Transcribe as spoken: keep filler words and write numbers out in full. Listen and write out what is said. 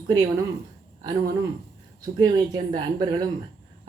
சுக்கிரீவனும் அனுமனும் சுக்கிரீவனைச் சேர்ந்த அன்பர்களும்.